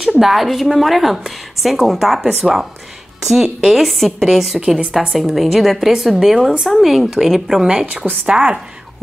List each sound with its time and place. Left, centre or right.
0.2 s a woman's voice: centre
7.8 s a woman's voice: right